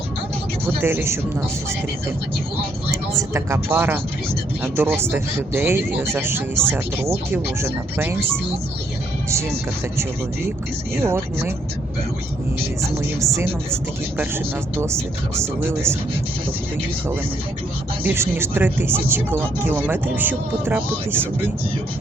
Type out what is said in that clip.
В готелі, щоб нас зустріти. Це така пара дорослих людей за 60 років, уже на пенсії, жінка та чоловік. І от ми і з моїм сином, це такий перший наш досвід, оселились у них. Тобто їхали ми більш ніж 3000 кілометрів, щоб потрапити сюди.